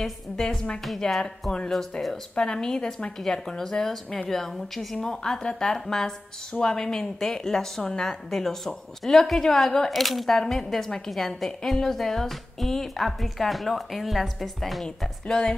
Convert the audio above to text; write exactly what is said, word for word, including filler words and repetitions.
Es desmaquillar con los dedos. Para mí, desmaquillar con los dedos me ha ayudado muchísimo a tratar más suavemente la zona de los ojos. Lo que yo hago es untarme desmaquillante en los dedos y aplicarlo en las pestañitas. Lo dejo